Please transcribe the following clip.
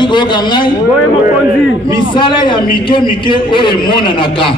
Koyoka ngai? Boye mokonzi. Misala ya mike mike oyo emonanaka.